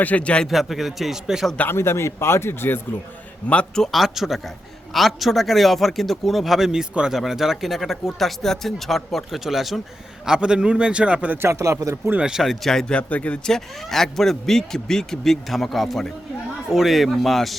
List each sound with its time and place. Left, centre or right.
0.0 s speech: left
0.4 s speech: centre
1.6 s speech: left
3.9 s speech: centre
10.2 s a man's voice: centre
11.3 s speech: right
12.4 s speech: centre
12.9 s speech: left
13.4 s speech: centre